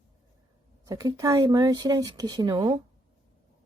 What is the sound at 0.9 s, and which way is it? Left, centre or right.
Speech, centre.